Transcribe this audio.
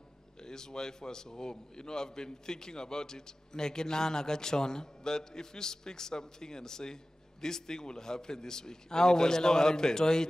His wife was home. You know, I've been thinking about it Ne ke nagana ka tšona. That if you speak something and say, "This thing will happen this week," and it does A o bolela gore not happen, ntho e.